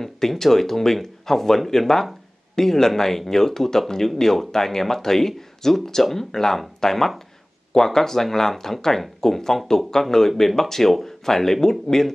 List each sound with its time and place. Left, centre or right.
0.0 s speech: centre